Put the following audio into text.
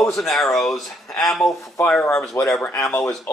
Bows and arrows, ammo for firearms, whatever, ammo is